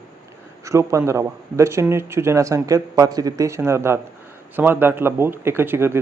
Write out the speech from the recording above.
श्लोक 15वा. दर्शनेच्छु जनासंख्यात पातले तिथे शनर्धात समाज दाटला बहुत एकाची गर्दी.